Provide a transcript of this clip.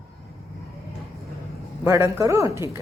भडंग करू? ठीक आहे.